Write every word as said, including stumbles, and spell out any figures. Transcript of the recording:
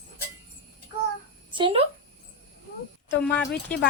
ସେଣ୍ଡୁ। তো মা বেটি।